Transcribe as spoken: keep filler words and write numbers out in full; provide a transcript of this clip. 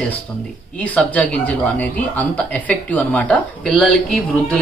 చేస్తుంది. ఈ సబ్జా గింజలు అనేది అంత ఎఫెక్టివ్ అనమాట పిల్లలకి, వృద్ధులకి.